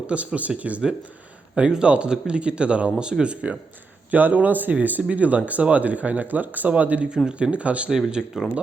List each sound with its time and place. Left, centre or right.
0.1 s speech: right
4.1 s speech: right
7.3 s speech: right
7.9 s speech: centre